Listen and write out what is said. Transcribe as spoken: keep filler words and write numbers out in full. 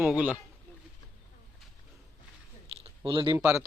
ওগুলা ওগুলো ডিম পারে।